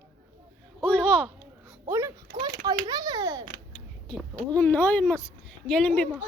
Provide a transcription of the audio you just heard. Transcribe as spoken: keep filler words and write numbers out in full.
Oha. Oğlum koş ayıralım. Oğlum ne ayırmaz? Gelin bir bak.